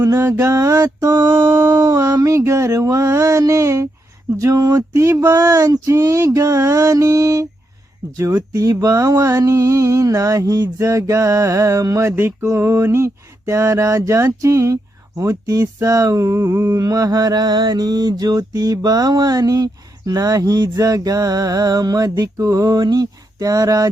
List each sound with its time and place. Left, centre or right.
0.2 s mantra: right
0.4 s mantra: right
1.5 s mantra: right
1.7 s mantra: right
5.2 s mantra: right
12.1 s mantra: right
16.7 s mantra: right